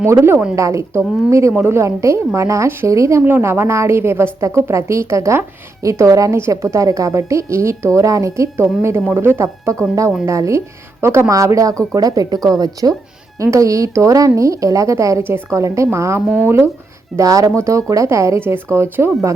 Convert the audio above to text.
ముడులు ఉండాలి. 9 ముడులు అంటే మన శరీరంలో నవనాడీ వ్యవస్థకు ప్రతీకగా ఈ తోరాన్ని చెప్పుతారు కాబట్టి ఈ తోరానికి 9 ముడులు తప్పకుండా ఉండాలి. ఒక మామిడాకు కూడా పెట్టుకోవచ్చు. ఇంకా ఈ తోరాన్ని ఎలాగ తయారు చేసుకోవాలంటే మామూలు దారముతో కూడా తయారు చేసుకోవచ్చు.